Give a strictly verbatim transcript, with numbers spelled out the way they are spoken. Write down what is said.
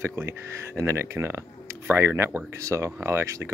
And then it can uh, fry your network. So I'll actually go.